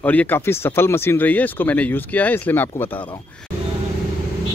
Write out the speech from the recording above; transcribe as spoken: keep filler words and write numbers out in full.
और ये काफ़ी सफल मशीन रही है, इसको मैंने यूज़ किया है, इसलिए मैं आपको बता रहा हूँ।